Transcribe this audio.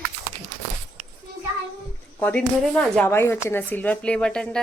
কদিন ধরে না যাওয়াই হচ্ছে না, সিলভার প্লে বাটনটা।